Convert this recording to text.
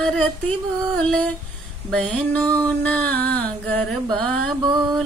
આરતી બોલે, બહેનોના ગરબા બોલે.